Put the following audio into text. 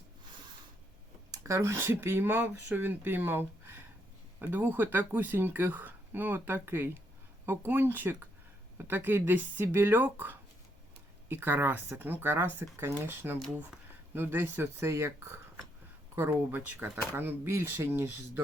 Коротше, піймав, що він піймав? Двох отакусіньких, ну, отакий окунчик, отакий десь сібільок і карасик. Ну, карасик, звісно, був, ну, десь оце як коробочка така, ну, більше, ніж.